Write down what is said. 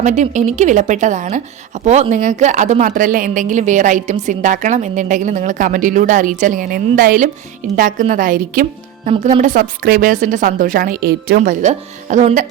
കമൻറ്റും എനിക്ക് വിലപ്പെട്ടതാണ്. അപ്പോൾ നിങ്ങൾക്ക് അത് മാത്രമല്ല, എന്തെങ്കിലും വേറെ ഐറ്റംസ് ഉണ്ടാക്കണം എന്നുണ്ടെങ്കിൽ നിങ്ങൾ കമൻറ്റിലൂടെ അറിയിച്ചാൽ ഞാൻ എന്തായാലും ഉണ്ടാക്കുന്നതായിരിക്കും. നമുക്ക് നമ്മുടെ സബ്സ്ക്രൈബേഴ്സിന്റെ സന്തോഷമാണ് ഏറ്റവും വലുത്. അതുകൊണ്ട്